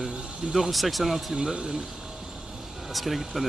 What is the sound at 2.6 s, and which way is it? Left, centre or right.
Vehicle, centre.